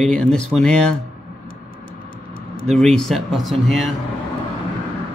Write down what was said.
And this one here, the reset button here.